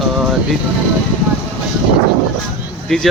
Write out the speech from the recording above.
DJ.